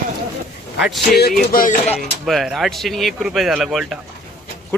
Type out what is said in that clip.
801 रुपये. बर, 801 रुपये झाला गोल्टा.